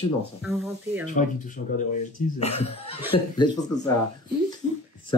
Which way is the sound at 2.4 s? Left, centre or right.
Centre.